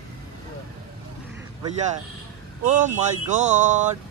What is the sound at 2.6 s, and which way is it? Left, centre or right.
Speech, centre.